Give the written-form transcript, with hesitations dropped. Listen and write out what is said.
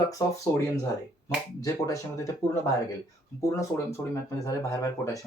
Of sodium झाले. मग जे पोटॅशियम होते ते पूर्ण बाहेर गेले, पूर्ण सोडियम सोडियम आतमध्ये झाले, बाहेर बाहेर पोटॅशियम.